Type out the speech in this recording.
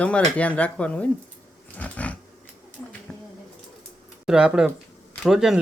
તમારે ધ્યાન રાખવાનું હોય ને. મિત્રો, આપણે ફ્રોઝન.